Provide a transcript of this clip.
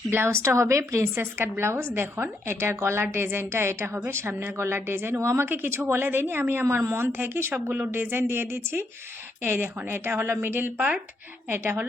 ব্লাউজটা হবে প্রিন্সেস কাট ব্লাউজ। দেখুন, এটার গলার ডিজাইনটা, এটা হবে সামনের গলার ডিজাইন। ও আমাকে কিছু বলে দেয়নি, আমি আমার মন থেকে সবগুলো ডিজাইন দিয়ে দিচ্ছি। এই দেখুন, এটা হলো মিডিল পার্ট, এটা হলো।